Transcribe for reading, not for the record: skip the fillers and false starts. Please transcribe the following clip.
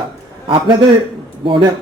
আপনাদের মনে।